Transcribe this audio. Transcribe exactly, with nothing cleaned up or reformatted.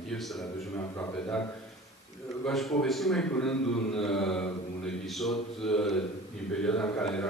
Să le aduci mai aproape, dar v-aș povesti mai curând un, un episod din perioada în care eram.